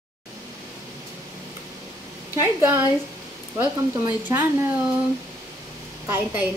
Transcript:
Hi guys! Welcome to my channel! Kain tayo.